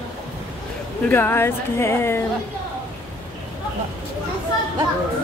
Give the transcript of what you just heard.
You guys, look at him.